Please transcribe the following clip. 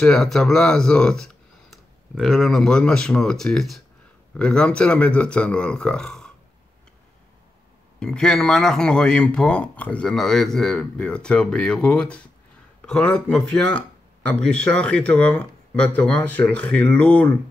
שהטבלה הזאת נראה לנו מאוד משמעותית, וגם תלמד אותנו על כך. אם כן, מה אנחנו רואים פה? אחרי זה נראה את זה ביותר בהירות. בכל זאת מופיעה הפגישה הכי טובה בתורה של חילול.